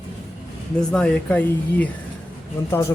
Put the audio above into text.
Не знаю, яка її вантажо.